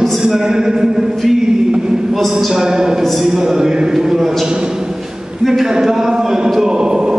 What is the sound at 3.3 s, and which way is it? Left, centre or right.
A man's voice, centre.